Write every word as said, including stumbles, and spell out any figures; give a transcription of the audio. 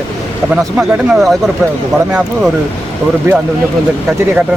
அப்போ நான் சும்மா கேட்டேன், அதுக்கு ஒரு பழமையாக ஒரு ஒரு அந்த இந்த- இந்த கச்சேரியை கட்டுற.